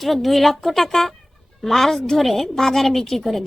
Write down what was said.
2 লক্ষ টাকা মাছ ধরে বাজারে বিক্রি করে।